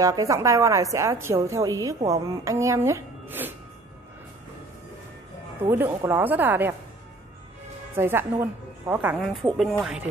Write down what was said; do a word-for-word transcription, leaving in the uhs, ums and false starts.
Cái giọng Daiwa này sẽ chiều theo ý của anh em nhé. Túi đựng của nó rất là đẹp, dày dặn luôn, có cả ngăn phụ bên ngoài. Thì